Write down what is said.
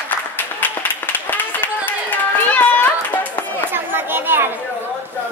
いいよ。ちょんまげである。